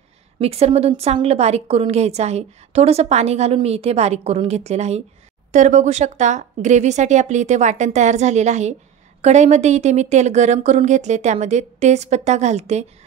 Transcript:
मिक्सरमधून चांगलं बारीक करून घ्यायचं आहे. थोडंसं पाणी घालून मी इथे बारीक करून घेतलेलं आहे. तर बघू शकता ग्रेव्हीसाठी आपली इथे वाटण तयार झालेलं आहे. कढईमध्ये इथे मी तेल गरम करून घेतले, त्यामध्ये तेजपत्ता घालते.